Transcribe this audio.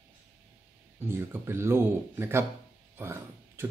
นี่ก็เป็นรูปนะครับว่าชุด